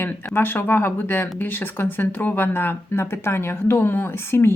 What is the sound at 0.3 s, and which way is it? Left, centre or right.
Speech, left.